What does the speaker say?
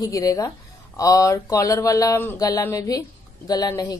गिरेगा और कॉलर वाला गला में भी गला नहीं।